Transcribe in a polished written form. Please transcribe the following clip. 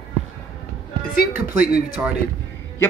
Is he completely retarded? Yep.